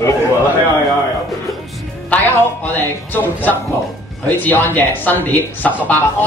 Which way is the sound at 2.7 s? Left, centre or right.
Left.